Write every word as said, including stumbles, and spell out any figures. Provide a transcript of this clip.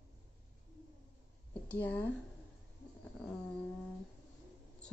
এতিয়া।